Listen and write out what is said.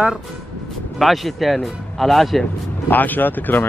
بعشاء ثاني على عشاء. عشاء تكرم.